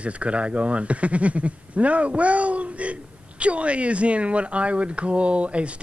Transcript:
Could I go on? No, well, joy is in what I would call a